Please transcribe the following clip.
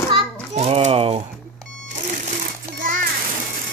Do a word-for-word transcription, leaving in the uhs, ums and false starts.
Wow.